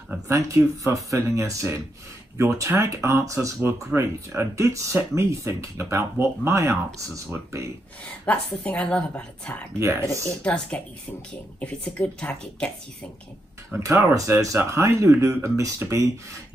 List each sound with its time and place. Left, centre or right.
0.3 s speech: right
8.3 s a woman's voice: centre
9.8 s speech: right
10.4 s a woman's voice: centre
13.7 s speech: right